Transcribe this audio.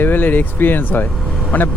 লেভেলের এক্সপিরিয়েন্স হয়, মানে।